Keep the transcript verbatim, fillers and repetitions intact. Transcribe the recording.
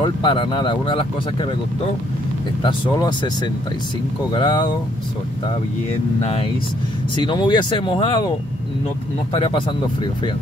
Para nada. Una de las cosas que me gustó, está solo a sesenta y cinco grados. Eso está bien nice. Si no me hubiese mojado, no, no estaría pasando frío, fíjate.